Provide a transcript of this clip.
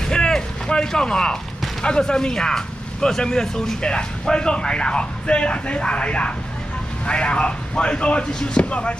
彼个我跟你讲吼，啊，阁啥物啊？阁有啥物咧处理的啦？我跟你讲来啦吼，这啦这啦来啦，来啦吼！我跟你讲，我这首诗歌歹。